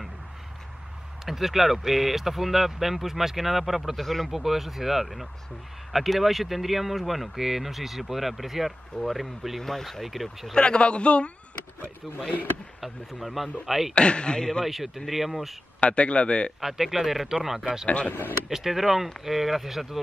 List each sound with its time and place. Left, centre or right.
1.2 s speech: centre
4.0 s speech: centre
4.3 s speech: centre
9.6 s speech: centre
10.5 s a man's voice: left
12.8 s speech: centre
13.9 s a man's voice: left
15.0 s speech: centre
15.8 s a man's voice: left
16.6 s speech: centre
17.8 s speech: left
18.5 s speech: centre